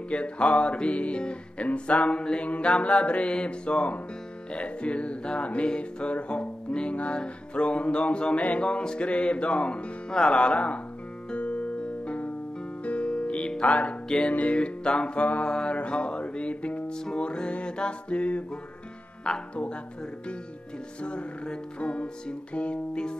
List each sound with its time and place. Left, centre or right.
0.1 s music: left
14.0 s music: centre
14.3 s music: left
19.2 s speech: left
21.0 s music: left